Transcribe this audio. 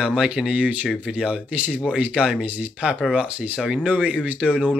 Now making a YouTube video. This is what his game is, he's paparazzi. So he knew what he was doing all